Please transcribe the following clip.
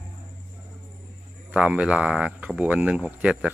ตามเวลาขบวน 167 จะ